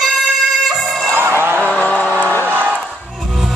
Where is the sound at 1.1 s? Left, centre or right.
Right.